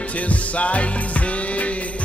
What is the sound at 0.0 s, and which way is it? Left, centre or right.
Music, left.